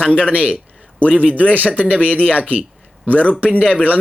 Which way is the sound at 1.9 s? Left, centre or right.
Left.